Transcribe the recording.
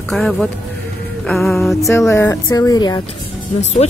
Такая вот целый ряд носочков.